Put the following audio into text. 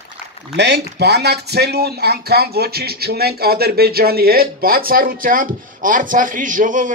Մենք բանակցելու անգամ ոչինչ չունենք Ադրբեջանի հետ, բացառությամբ Արցախի ժողովրդի։